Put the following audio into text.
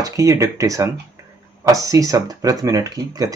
आज की ये डिक्टेशन 80 शब्द प्रति मिनट की गति।